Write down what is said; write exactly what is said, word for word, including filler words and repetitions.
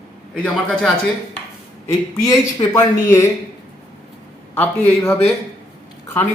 এই যে আমার কাছে আছে এই পিএইচ পেপার নিয়ে আপনি এইভাবে খানিক।